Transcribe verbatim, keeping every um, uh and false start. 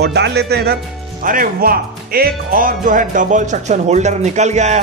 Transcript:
और डाल लेते हैं इधर। अरे वाह, एक और जो है double suction holder निकल गया है।